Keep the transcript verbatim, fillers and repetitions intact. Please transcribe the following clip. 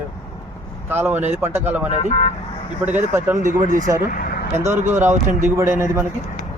కాలం అనేది, పంట కాలం అనేది. ఇప్పటికైతే పది టన్నులు దిగుబడి తీశారు. ఎంతవరకు రావచ్చు దిగుబడి అనేది మనకి?